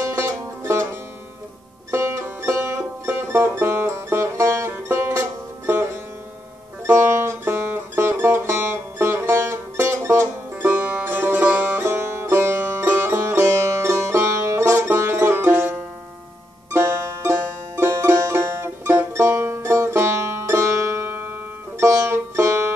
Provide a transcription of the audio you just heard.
(no speech)